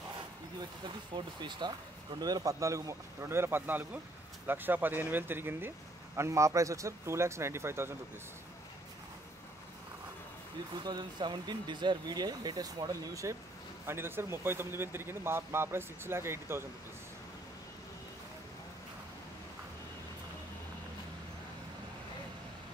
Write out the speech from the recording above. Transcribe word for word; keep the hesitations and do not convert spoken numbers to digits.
ఇది వచ్చేసరికి Ford Fiesta రెండు వేల పద్నాలుగు రెండు వేల పద్నాలుగు లక్ష పదిహేను వేలు తిరిగింది. అండ్ మా ప్రైస్ వచ్చేసరికి two lakhs ninety five thousand rupees. ఇది two thousand seventeen Dzire V D I latest model new shape. And ఇది వచ్చేసరికి ముప్పై తొమ్మిది వేలు తిరిగింది. మా మా price six lakh eighty thousand rupees.